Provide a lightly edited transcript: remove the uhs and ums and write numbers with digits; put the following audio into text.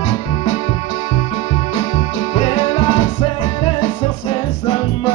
Que las cerezos están.